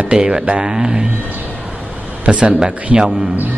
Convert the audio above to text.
ទេវតា បើសិនបើខ្ញុំ